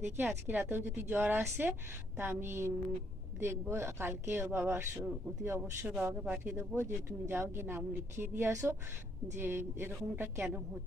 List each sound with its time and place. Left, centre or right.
0.0 s a woman's voice: right
6.2 s speech: right
6.7 s a woman's voice: right
8.5 s a woman's voice: right
9.4 s speech: right